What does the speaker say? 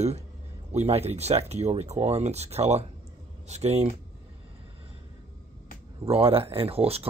We make it exact to your requirements, colour, scheme, rider and horse.